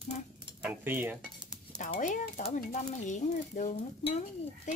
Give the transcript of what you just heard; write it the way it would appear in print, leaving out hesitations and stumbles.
Hành phi hả? Tỏi á, tỏi mình băm nhuyễn, đường, nước mắm, tiêu.